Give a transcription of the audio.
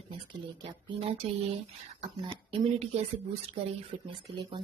Fitness के लिए क्या पीना चाहिए, अपना इम्यूनिटी कैसे बूस्ट करें, फिटनेस के लिए कौन।